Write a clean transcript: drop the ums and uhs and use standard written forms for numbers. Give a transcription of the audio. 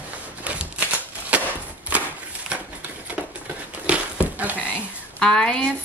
Okay, I